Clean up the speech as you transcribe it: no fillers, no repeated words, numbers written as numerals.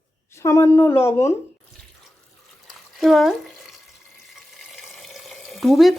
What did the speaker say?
সামান্য লবণ। এবার ডুবে।